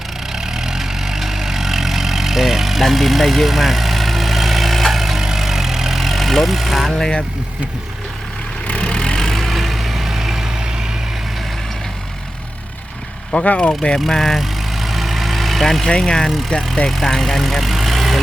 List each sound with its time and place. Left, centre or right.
0.3 s vehicle: centre
8.6 s vehicle: left
8.9 s vehicle: centre
9.5 s vehicle: centre
13.3 s speech: left
14.1 s speech: centre
14.3 s vehicle: centre
15.9 s speech: centre
16.9 s speech: centre